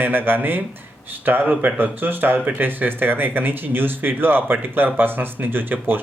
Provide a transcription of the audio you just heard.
అయినా కానీ స్టార్ పెట్టవచ్చు. స్టార్ పెట్టేసి చేస్తే కనుక ఇక్కడ నుంచి న్యూస్ ఫీడ్లో ఆ పర్టికులర్ పర్సన్స్ నుంచి వచ్చే పోస్ట్.